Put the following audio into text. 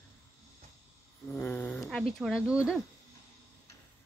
अभी छोड़ा दूध।